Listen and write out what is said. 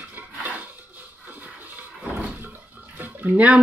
And now I'm